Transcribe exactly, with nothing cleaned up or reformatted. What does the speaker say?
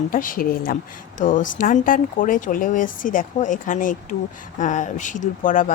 সেরে এলাম। তো স্নান টান করে চলেও এসেছি। দেখো এখানে একটু সিঁদুর পরা।